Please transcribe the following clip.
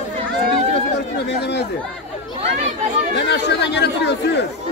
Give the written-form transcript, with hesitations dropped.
Sütün kilosu karıştırma benzemezdi. Lan aşağıdan yere atılıyor süt.